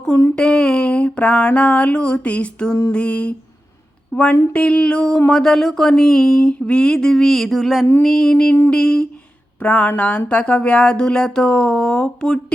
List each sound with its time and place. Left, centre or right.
0.3 s speech: centre
5.3 s a sound: centre
9.6 s speech: left